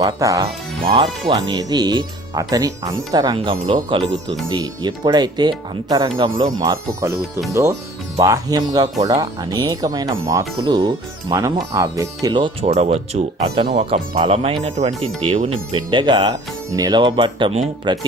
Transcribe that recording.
తర్వాత మార్పు అనేది అతని అంతరంగంలో కలుగుతుంది. ఎప్పుడైతే అంతరంగంలో మార్పు కలుగుతుందో బాహ్యంగా కూడా అనేకమైన మార్పులు మనము ఆ వ్యక్తిలో చూడవచ్చు. అతను ఒక బలమైనటువంటి దేవుని బిడ్డగా నిలవబట్టము, ప్రతి